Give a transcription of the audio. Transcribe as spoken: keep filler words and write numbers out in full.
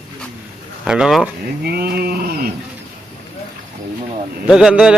രണ്ടെണ്ണോ? ഇതൊക്കെ എന്താ?